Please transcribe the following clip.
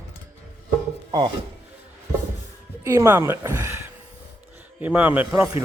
O. I mamy profil.